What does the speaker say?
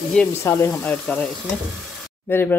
ये मसाले हम ऐड कर रहे हैं इसमें। मेरे।